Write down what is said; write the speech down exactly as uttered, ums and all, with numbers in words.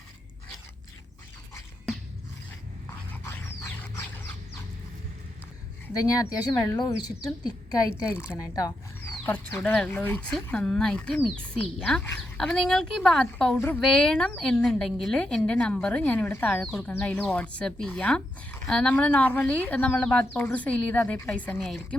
ഇത് ഞാൻ അത്യാവശ്യം വെള്ളം ഒഴിച്ചിട്ടും തിക്കായിട്ടായിരിക്കണം കേട്ടോ. കുറച്ചുകൂടെ വെള്ളം ഒഴിച്ച് നന്നായിട്ട് മിക്സ് ചെയ്യാം. അപ്പോൾ നിങ്ങൾക്ക് ഈ ബാത്ത് പൗഡർ വേണം എന്നുണ്ടെങ്കിൽ എന്റെ നമ്പർ ഞാനിവിടെ താഴെ കൊടുക്കുന്നുണ്ട്, അതിൽ വാട്സപ്പ് ചെയ്യാം. നമ്മൾ നോർമലി നമ്മളുടെ ബാത്ത് പൗഡർ സെയിൽ ചെയ്ത അതേ പ്രൈസ് തന്നെയായിരിക്കും.